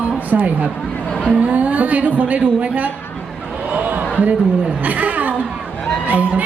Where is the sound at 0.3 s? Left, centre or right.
Right.